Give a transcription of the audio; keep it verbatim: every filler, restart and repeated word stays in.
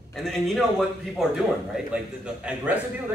And, and you know what people are doing, right? Like the, the aggressive people,